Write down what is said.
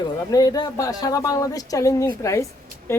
আপনি এটা সারা Bangladesh challenging price.